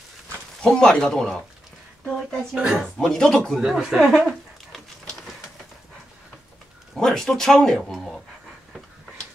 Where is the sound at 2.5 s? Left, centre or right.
Centre.